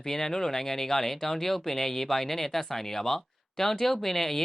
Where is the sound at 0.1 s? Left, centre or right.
Centre.